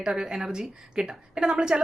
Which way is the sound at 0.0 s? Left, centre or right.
Centre.